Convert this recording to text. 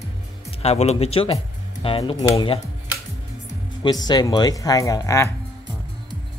Hai volume phía trước này, hai nút nguồn nha. QC MX 2000A.